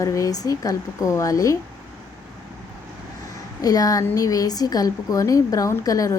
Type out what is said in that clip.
వేసి కలుపుకోవాలి. ఇలా అన్నీ వేసి కలుపుకొని బ్రౌన్ కలర్.